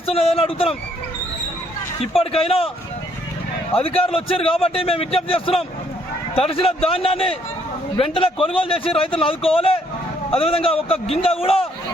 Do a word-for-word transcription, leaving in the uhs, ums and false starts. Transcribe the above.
చేస్తున్నదని అడుగుతున్నాం. ఇప్పటికైనా అధికారులు వచ్చారు కాబట్టి మేము విజ్ఞప్తి చేస్తున్నాం, తడిసిన ధాన్యాన్ని వెంటనే కొనుగోలు చేసి రైతులను ఆదుకోవాలి. అదేవిధంగా ఒక్క గింజ కూడా.